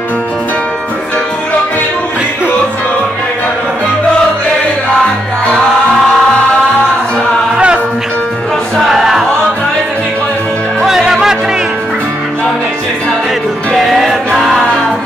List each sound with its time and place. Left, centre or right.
7.5 s music: right
8.9 s choir: centre
10.9 s music: centre
13.7 s music: centre